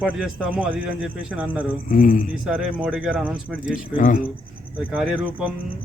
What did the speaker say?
ఏర్పాటు చేస్తాము అది ఇది అని చెప్పేసి అన్నారు. ఈసారి మోడీ గారు అనౌన్స్మెంట్ చేసిపోయిండ్రు. అది కార్యరూపం.